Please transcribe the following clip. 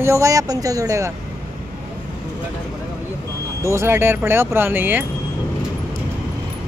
होगा या पंचर जोड़ेगा? दूसरा टायर पड़ेगा, पुराना नहीं है।